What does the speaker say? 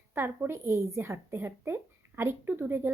তারপরে এই যে হাঁটতে হাঁটতে আরেকটু দূরে গেলাম।